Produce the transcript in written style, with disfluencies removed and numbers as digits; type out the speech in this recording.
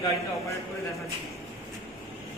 গাড়িটা অপারেট করে দেখাচ্ছি।